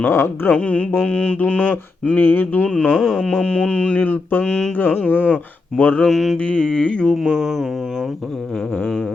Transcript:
నాగ్రంబందున నీదు నామము నిల్పంగా వరంబీయుమా.